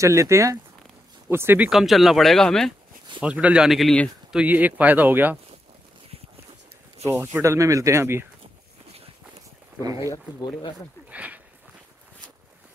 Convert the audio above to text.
चल लेते हैं, उससे भी कम चलना पड़ेगा हमें हॉस्पिटल जाने के लिए, तो ये एक फ़ायदा हो गया। तो हॉस्पिटल में मिलते हैं अभी। तो भाई यार कुछ बोलो यार।